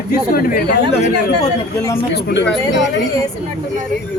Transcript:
తీసుకోండి మీరు. ఆల్రెడీ చేసినట్టున్నారు.